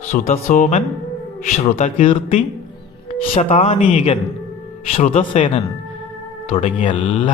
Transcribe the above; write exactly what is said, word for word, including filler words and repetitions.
സുതസോമൻ, ശ്രുതകീർത്തി, ശതാനീകൻ, ശ്രുതസേനൻ തുടങ്ങിയ എല്ലാ.